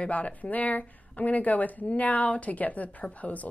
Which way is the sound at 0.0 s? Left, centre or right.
Left.